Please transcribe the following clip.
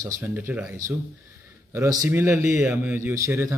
सस्पेन्डेडै राखेको छु। र सिमिलरली हामी यो सेरेथाङ।